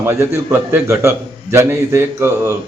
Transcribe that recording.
समाजातील प्रत्येक घटक ज्याने इथे एक